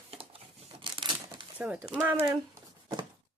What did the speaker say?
Co my tu mamy?